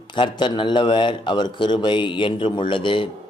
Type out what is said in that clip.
கர்த்தர் நல்லவர், அவர் கிருபை என்றும் உள்ளது.